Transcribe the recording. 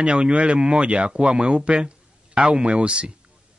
Unywele mmoja kuwa mweupe au mweusi.